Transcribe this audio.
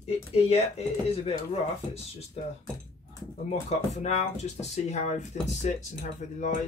Yeah, it is a bit rough. It's just a mock-up for now, just to see how everything sits and how everything lies.